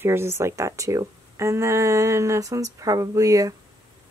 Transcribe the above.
Yours is like that too. And then this one's probably